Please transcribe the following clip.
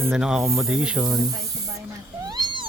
Ganda ng accommodation. Tayo sa bahay natin.